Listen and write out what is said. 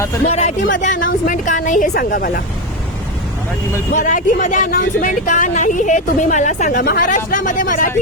मराठीमध्ये अनाउन्समेंट का नाही हे सांगा मला. मराठीमध्ये अनाउन्समेंट का नाही हे तुम्ही मला सांगा. महाराष्ट्रामध्ये मराठी.